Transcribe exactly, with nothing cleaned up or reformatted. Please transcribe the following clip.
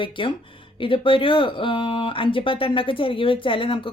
വയ്ക്കും. ഇതിപ്പോൾ ഒരു അഞ്ച് പത്തെണ്ണമൊക്കെ ചിരകി വെച്ചാൽ നമുക്ക്.